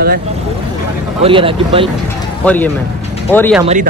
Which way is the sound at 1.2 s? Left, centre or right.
Centre.